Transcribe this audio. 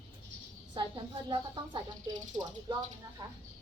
ใส่แพมเพิร์สแล้วก็ต้องใส่กางเกงสวมอีกรอบนึงนะคะ